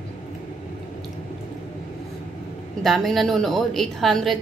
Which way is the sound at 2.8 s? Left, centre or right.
Centre.